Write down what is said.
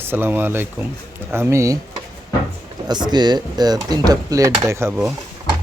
আসসালামু আলাইকুম। আমি আজকে তিনটা প্লেট দেখাবো।